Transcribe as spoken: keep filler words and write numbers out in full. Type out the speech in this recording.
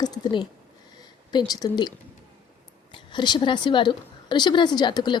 స్థితిని పెంచుతుంది. వృషభ రాశి వారు. వృషభ రాశి జాతకుల.